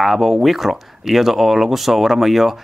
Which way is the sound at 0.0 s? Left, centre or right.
Centre.